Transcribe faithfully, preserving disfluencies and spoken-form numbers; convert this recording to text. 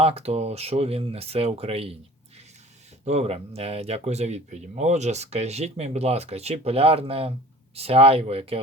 То що він несе Україні? Добре, е, дякую за відповіді. Отже, скажіть мені, будь ласка, чи полярне сяйво, яке